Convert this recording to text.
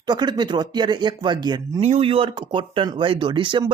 તો ખેડૂત મિત્રો, અત્યારે 1 વાગ્યે New York cotton વાયદો ડિસેમ્બર.